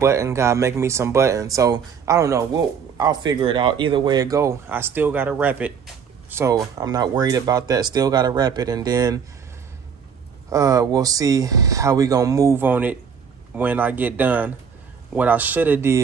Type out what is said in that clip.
Button guy make me some buttons. So I don't know. I'll figure it out. Either way it go, I still gotta wrap it. So I'm not worried about that. Still gotta wrap it, and then we'll see how we gonna move on it when I get done. What I should have did.